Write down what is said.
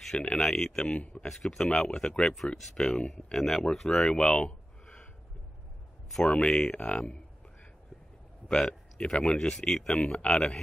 And I eat them, I scoop them out with a grapefruit spoon, and that works very well for me. But if I'm going to just eat them out of